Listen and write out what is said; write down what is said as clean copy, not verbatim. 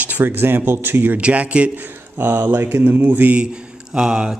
For example, to your jacket, like in the movie